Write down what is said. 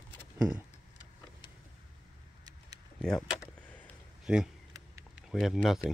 Yep. See, we have nothing.